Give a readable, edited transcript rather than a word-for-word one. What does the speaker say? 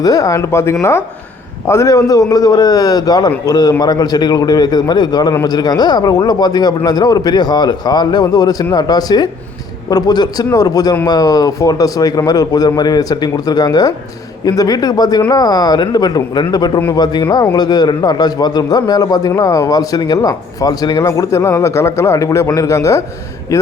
And பார்த்தீங்கன்னா அதிலே வந்து உங்களுக்கு ஒரு கார்டன், ஒரு மரங்கள் செடிகள் கூட வைக்கிறது மாதிரி கார்டன் அமைச்சிருக்காங்க. அப்புறம் உள்ளே பார்த்தீங்க அப்படின்னா ஒரு பெரிய ஹால்லே வந்து ஒரு சின்ன அட்டாசி ஒரு பூஜை, சின்ன ஒரு பூஜை ஃபோட்டோஸ் வைக்கிற மாதிரி ஒரு பூஜை மாதிரி செட்டிங் கொடுத்துருக்காங்க. இந்த வீட்டுக்கு பார்த்தீங்கன்னா ரெண்டு பெட்ரூம்னு பார்த்தீங்கன்னா உங்களுக்கு ரெண்டும் அட்டாச் பாத்ரூம் தான். மேலே பார்த்தீங்கன்னா ஃபால் சீலிங் எல்லாம் கொடுத்து எல்லாம் நல்லா கலக்கலாக அடிப்படையாக பண்ணியிருக்காங்க. இது.